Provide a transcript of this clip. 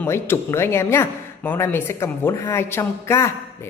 Mấy chục nữa anh em nhá. Mà hôm nay mình sẽ cầm vốn 200k để.